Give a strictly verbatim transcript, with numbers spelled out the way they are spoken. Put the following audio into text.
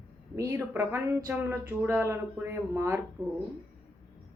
మీరు ప్రపంచంలో చూడాలనుకునే మార్పు.